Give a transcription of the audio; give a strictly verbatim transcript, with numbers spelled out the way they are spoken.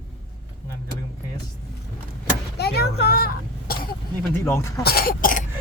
นั่นอย่าลืมเคส เดี๋ยวดูขอ นี่เป็นที่รองเท้า